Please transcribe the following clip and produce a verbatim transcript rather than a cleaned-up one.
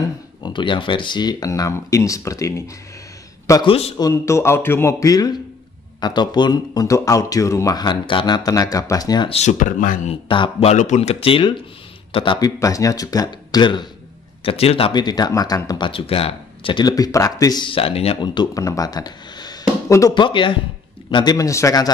Untuk yang versi enam in seperti ini. Bagus untuk audio mobil ataupun untuk audio rumahan karena tenaga bassnya super mantap. Walaupun kecil tetapi bassnya juga clear. Kecil tapi tidak makan tempat juga. Jadi lebih praktis seandainya untuk penempatan. Untuk box ya, nanti menyesuaikan.